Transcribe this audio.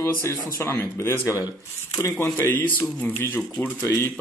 Vocês o funcionamento, beleza, galera? Por enquanto é isso, um vídeo curto aí.